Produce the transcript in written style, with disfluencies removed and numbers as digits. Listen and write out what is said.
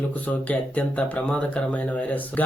సోకే అత్యంత ప్రమాదకరమైన వైరస్.